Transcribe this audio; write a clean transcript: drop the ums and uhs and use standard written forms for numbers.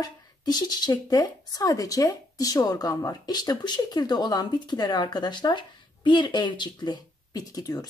Dişi çiçekte sadece dişi organ var. İşte bu şekilde olan bitkilere arkadaşlar bir evcikli bitki diyoruz.